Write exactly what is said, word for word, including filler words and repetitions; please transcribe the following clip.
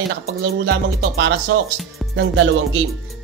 Nakapaglaro lamang ito para sa Hawks ng dalawang game.